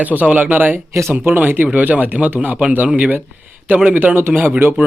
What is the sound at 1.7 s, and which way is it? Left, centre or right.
Speech, right.